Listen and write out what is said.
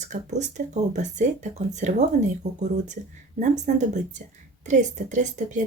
З капусти, ковбаси та консервованої кукурудзи. Нам знадобиться 300-350.